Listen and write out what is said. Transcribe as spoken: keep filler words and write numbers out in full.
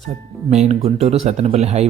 Main Guntur Sattenapalli high.